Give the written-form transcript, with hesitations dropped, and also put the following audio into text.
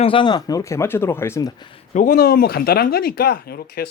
영상은 이렇게 마치도록 하겠습니다. 요거는 뭐 간단한 거니까 이렇게.